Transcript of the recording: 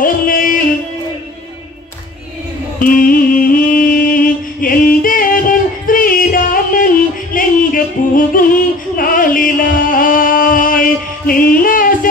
ഓർമ്മയിൽ എൻ ദേവൻ ശ്രീരാമൻ ലങ്ക പോകും നാളിലായി നിന്നാശ.